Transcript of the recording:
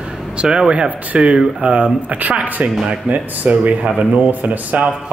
So now we have two attracting magnets. So we have a north and a south.